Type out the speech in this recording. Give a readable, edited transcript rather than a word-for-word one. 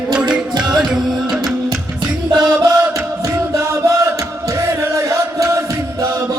ഒഴിച്ചാലും. സിന്ദാബാദ് സിന്ദാബാദ് കേരള യാത്ര സിന്ദാബാദ്.